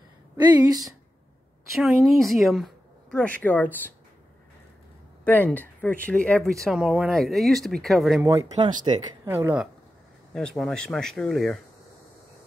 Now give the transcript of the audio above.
These Chinesium brush guards bend virtually every time I went out. They used to be covered in white plastic. Oh look, there's one I smashed earlier.